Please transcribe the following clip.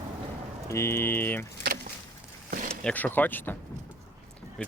І якщо хочете,